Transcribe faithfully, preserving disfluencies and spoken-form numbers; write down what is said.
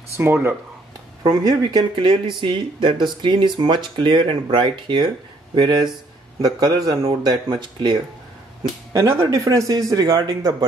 smaller. From here we can clearly see that the screen is much clearer and bright here, whereas the colors are not that much clear. Another difference is regarding the button.